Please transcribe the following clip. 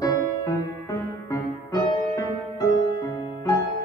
(no speech)